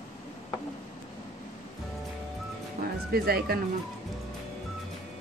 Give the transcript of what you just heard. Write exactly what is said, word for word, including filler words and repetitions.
और हस्बे जायका नमक।